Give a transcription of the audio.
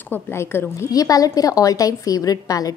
को अप्लाई करूंगी। ये पैलेट मेरा all time favourite palette.